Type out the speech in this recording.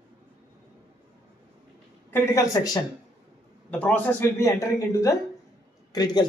Critical section. The process will be entering into the critical